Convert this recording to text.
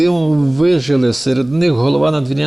Дивом вижили, серед них голова Надвірнянської.